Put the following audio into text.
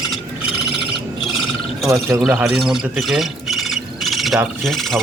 বাচ্চাগুলো হাঁড়ির মধ্যে থেকে ডাকছে।